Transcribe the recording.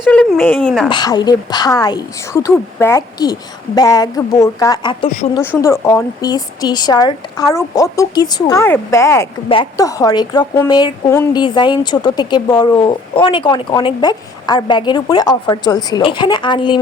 আসলে মেয়েই না। ভাইরে ভাই, শুধু ব্যাগ কি ব্যাগ, বোরকা, এত সুন্দর সুন্দর on piece, T shirt, আরও কত কিছু। আর ব্যাগ ব্যাগ তো হরেক রকমের, কোন ডিজাইন, ছোট থেকে বড়, অনেক অনেক অনেক ব্যাগ। আর ব্যাগের উপরে অফার চলছিল এখানে।